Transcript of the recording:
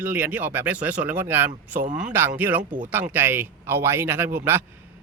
เหรียญที่ออกแบบได้สวยสดและงดงาม สมดังที่หลวงปู่ตั้งใจเอาไว้นะท่านผู้ชมนะ